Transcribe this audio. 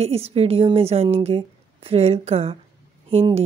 इस वीडियो में जानेंगे फ्रेल का हिंदी।